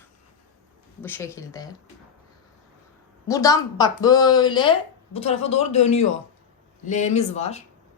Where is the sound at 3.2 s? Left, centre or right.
Centre.